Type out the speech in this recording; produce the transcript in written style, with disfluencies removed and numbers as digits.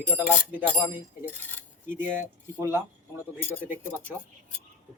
ভিডিওটা লাস্ট অব্দি দেখো, আমি এই যে কী দিয়ে কী করলাম তোমরা তো ভিডিওতে দেখতে পাচ্ছ।